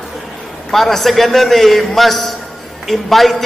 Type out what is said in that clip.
Para sa ganun eh, mas inviting.